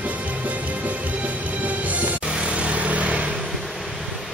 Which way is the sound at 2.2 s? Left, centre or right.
Right.